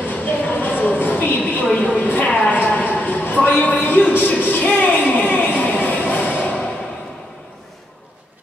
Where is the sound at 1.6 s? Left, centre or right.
Left.